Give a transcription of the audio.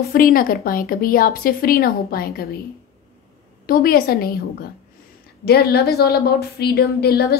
Free ना कर पाएँ कभी, या आपसे फ्री ना हो पाएँ कभी, तो भी ऐसा नहीं होगा। Their love is all about freedom, their love is